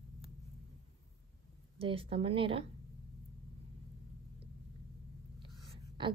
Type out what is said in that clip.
De esta manera.